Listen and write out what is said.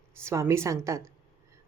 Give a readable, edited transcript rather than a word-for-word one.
स्वामी सांगतात.